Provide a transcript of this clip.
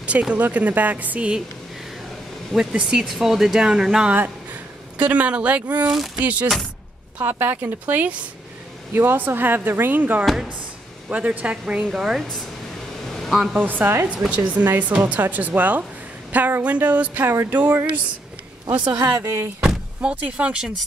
Take a look in the back seat with the seats folded down or not. Good amount of leg room. These just pop back into place. You also have the rain guards, WeatherTech rain guards on both sides, which is a nice little touch as well. Power windows, power doors. Also have a multifunction